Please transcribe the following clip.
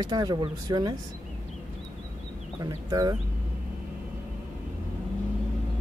Están las revoluciones conectada.